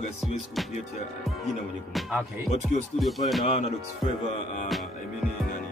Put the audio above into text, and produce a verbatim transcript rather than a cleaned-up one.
Siwezi kucreate jina moja kwa moja. Okay. Kwa tukiwa studio pale na wao na Dox Flavor, uh, I mean nani.